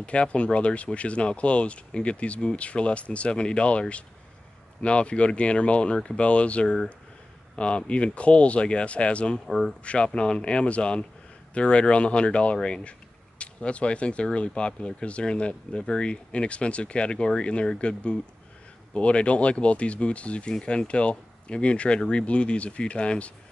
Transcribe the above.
Kaplan Brothers, which is now closed, and get these boots for less than $70. Now if you go to Gander Mountain or Cabela's or even Kohl's, I guess, has them, or shopping on Amazon, they're right around the $100 range. So that's why I think they're really popular, because they're in that very inexpensive category and they're a good boot. But what I don't like about these boots is, if you can kind of tell, I've even tried to re-blue these a few times.